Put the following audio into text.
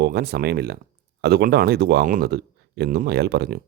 പോകാൻ സമയമില്ല, അതുകൊണ്ടാണ് ഇത് വാങ്ങുന്നത് എന്നും അയാൾ പറഞ്ഞു.